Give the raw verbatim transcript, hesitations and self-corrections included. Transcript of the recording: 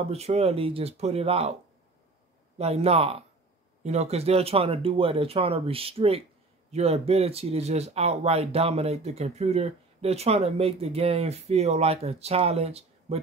Arbitrarily just put it out. Like, nah. You know, 'cause they're trying to do what? They're trying to restrict your ability to just outright dominate the computer. They're trying to make the game feel like a challenge, but